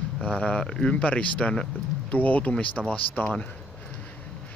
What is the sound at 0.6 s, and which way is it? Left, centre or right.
Speech, centre.